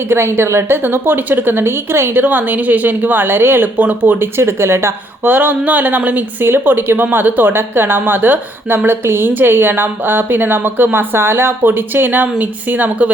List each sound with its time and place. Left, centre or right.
0.1 s speech: right
4.4 s speech: right
5.2 s speech: right